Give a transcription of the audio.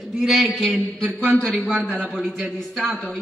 Direi che per quanto riguarda la Polizia di Stato,